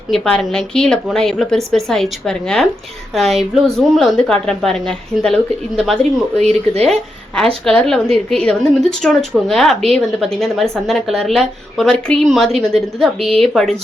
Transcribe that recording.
இங்கே பாருங்களேன், கீழே போனால் எவ்வளோ பெருசு பெருசாக ஆயிடுச்சு பாருங்கள். இவ்வளோ ஜூமில் வந்து காட்டுறேன் பாருங்கள். இந்த அளவுக்கு இந்த மாதிரி இருக்குது, ஆஷ் கலரில் வந்து இருக்குது. இதை வந்து மிதிச்சிட்டோன்னு வச்சுக்கோங்க, அப்படியே வந்து பார்த்திங்கன்னா இந்த மாதிரி சந்தன கலரில் ஒரு மாதிரி க்ரீம் மாதிரி வந்து இருந்தது, அப்படியே படிஞ்சு.